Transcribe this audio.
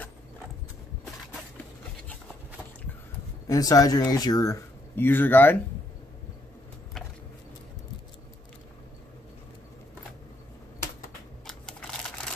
Inside, you're going to get your user guide.